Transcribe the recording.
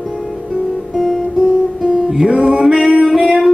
夢に。